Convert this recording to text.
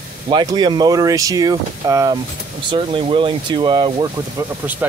Likely a motor issue. I'm certainly willing to work with a prospective.